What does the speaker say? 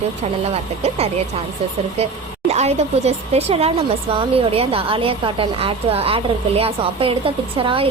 சேனலில் வரதுக்கு நிறைய சான்சஸ் இருக்குது. இந்த ஆயுத பூஜை ஸ்பெஷலாக நம்ம சுவாமியோடைய அந்த ஆலியா காட்டன் ஆட் இருக்கு இல்லையா, ஸோ அப்போ எடுத்த பிக்சராக.